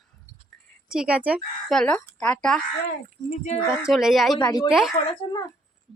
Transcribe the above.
ঠিক আছে, চলো টাটা, এবার চলে যাই বাড়িতে। করেছো না?